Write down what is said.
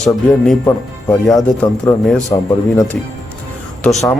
ધારાસભ્યની પણ ફરિયાદ તંત્રને સાંભળવી નથી તો.